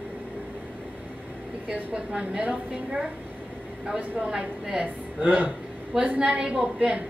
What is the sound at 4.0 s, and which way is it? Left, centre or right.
Speech, right.